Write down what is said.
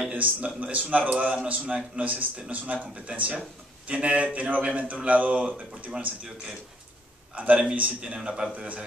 Es una rodada, no es una competencia. Tiene obviamente un lado deportivo en el sentido que andar en bici tiene una parte de hacer.